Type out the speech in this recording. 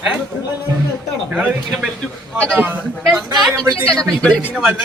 ഞങ്ങൾ ഇങ്ങനെ ബെൽറ്റ്.